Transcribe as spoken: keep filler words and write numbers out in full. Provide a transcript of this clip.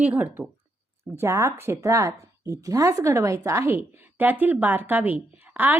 घडतो. ज्या क्षेत्रात इतिहास घडवायचा आहे त्यातील बारकावे आणि.